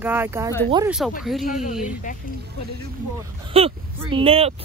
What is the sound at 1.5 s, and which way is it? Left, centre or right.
Speech, left.